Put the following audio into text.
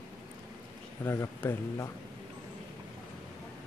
La cappella.